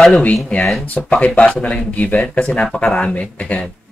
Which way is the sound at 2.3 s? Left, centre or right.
Left.